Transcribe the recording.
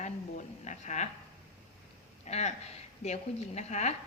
านบนนะคะ เดี๋ยวคุณหญิงนะคะ